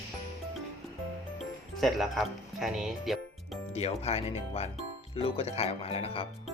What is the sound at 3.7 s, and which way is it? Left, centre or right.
Speech, left.